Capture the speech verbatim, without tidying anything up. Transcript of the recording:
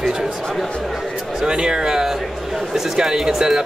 Features. So in here, uh, this is kind of, you can set it up.